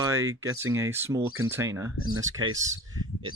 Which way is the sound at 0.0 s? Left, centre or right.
Centre.